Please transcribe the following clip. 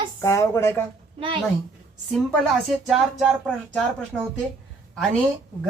काय अवघड आहे का? नाही. नाही. सिंपल असे चार चार प्रश्न होते आणि.